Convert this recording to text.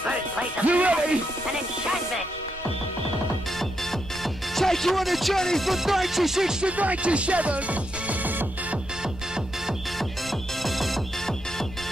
Birthplace of You ready? And enchantment. Take you on a journey from 96 to 97.